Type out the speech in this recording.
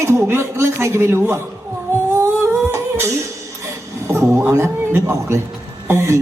ไม่ถูกเรื่องใครจะไปรู้อ่ะ โอ้ย เอ้ย โอ้โห เอาละนึกออกเลย องค์หญิง